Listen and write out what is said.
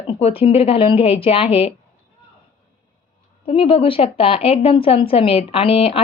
कोथिंबीर घालून घ्यायची आहे. तुम्ही बघू शकता एकदम चमचमीत आणि.